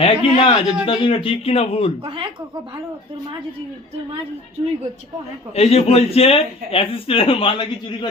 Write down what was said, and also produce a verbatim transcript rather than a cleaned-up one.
হ্যাঁ কি না, যে জুতা চুরি ঠিক কি না ভুল? ক হ্যাঁ ক ক ভালো, তোর মা যদি তোর মা যদি চুরি করছে, ক হ্যাঁ ক। এই যে বলছে অ্যাসিস্ট্যান্টের মা নাকি চুরি।